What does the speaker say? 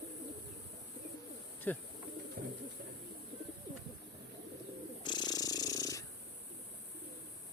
Tüh.